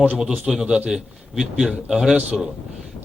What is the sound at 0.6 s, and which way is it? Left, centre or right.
Speech, centre.